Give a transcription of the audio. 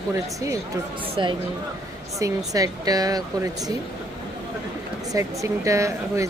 করেছি, একটু সিং সাইডটা করেছি, সাইড সিংটা হয়ে।